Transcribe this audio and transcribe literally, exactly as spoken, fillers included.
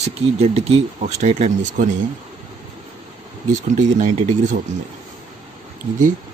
ఎక్స్కి జెడ్కి ఒక straight line గీసుకొని గీసుకుంటే ఇది ninety degrees అవుతుంది. ఇది.